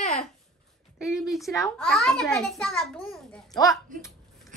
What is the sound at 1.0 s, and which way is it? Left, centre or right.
A child's voice, centre.